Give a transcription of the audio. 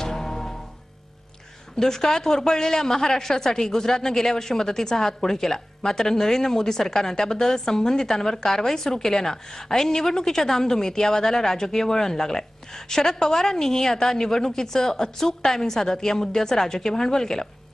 दुष्काळात होरपळलेल्या महाराष्ट्रासाठी गुजरातनं गेल्या वर्षी मदतीचा हात पुढे केला. मात्र नरेंद्र मोदी सरकारनं त्याबद्दल संबंधितांवर कारवाई सुरू केल्यानं ऐन निवडणुकीच्या धामधुमीत या वादाला राजकीय वळण लागलंय. शरद पवारांनीही आता निवडणुकीचं अचूक टायमिंग साधत या मुद्द्याचं राजकीय भांडवल केलं.